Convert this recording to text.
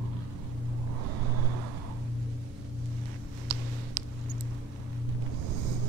(no speech)